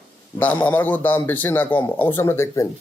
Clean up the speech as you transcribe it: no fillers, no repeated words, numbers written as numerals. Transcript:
দাম, আমার গরুর দাম বেশি না কম অবশ্যই আপনারা দেখবেন।